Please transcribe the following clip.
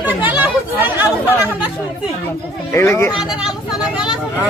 মেলা হুজুরের আলোচনা আমরা শুনছি। এগুলো কি? তাদের আলোচনা মেলা।